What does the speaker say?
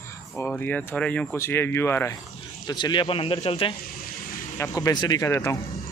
और ये थोड़े यूँ कुछ ये व्यू आ रहा है। तो चलिए अपन अंदर चलते हैं, आपको भैंसे दिखा देता हूँ।